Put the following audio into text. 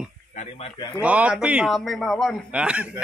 Kari madang. Ngopi. Mame mawon.